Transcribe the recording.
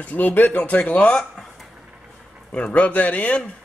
Just a little bit, don't take a lot. We're going to rub that in.